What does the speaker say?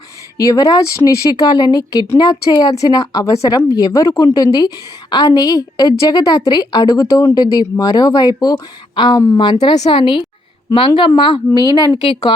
Yuvraj నిషికాలని kidnap చేయాల్సిన అవసరం ఎవరుకుంటుంది అని జగదాత్రి అడుగుతూ ఉంటుంది. మరోవైపు ఆ మంత్రసాని మంగమ్మ మీనన్కి.